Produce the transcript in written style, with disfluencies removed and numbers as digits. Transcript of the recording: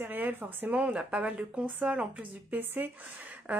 Forcément, on a pas mal de consoles en plus du PC.